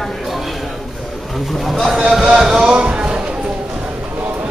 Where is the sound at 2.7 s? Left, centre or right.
Right.